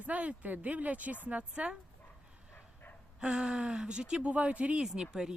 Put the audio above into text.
Знаєте, дивлячись на це, в житті бувають різні періоди.